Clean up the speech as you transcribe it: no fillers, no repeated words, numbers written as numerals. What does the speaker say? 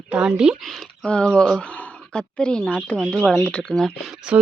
தாண்டி கத்திரி நாற்று வந்து வளர்ந்துட்டுருக்குங்க. ஸோ.